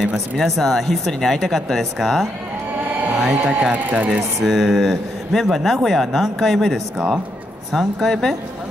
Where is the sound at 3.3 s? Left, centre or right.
Right.